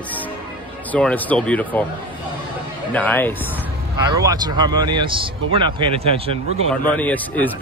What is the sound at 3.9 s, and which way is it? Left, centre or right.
Speech, centre.